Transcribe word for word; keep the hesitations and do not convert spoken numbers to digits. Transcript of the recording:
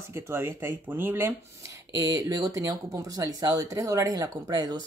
Así que todavía está disponible. Eh, luego tenía un cupón personalizado de tres dólares en la compra de dos.